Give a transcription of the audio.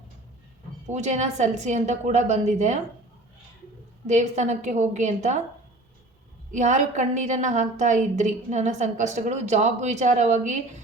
ಪೂಜೆನ ಸಲ್ಲಿಸಿ ಅಂತ ಕೂಡ ಬಂದಿದೆ. ದೇವಸ್ಥಾನಕ್ಕೆ ಹೋಗಿ ಅಂತ. ಯಾರು ಕಣ್ಣೀರನ್ನು ಹಾಕ್ತಾ ಇದ್ರಿ? ನನ್ನ ಸಂಕಷ್ಟಗಳು ಜಾಬ್ ವಿಚಾರವಾಗಿ.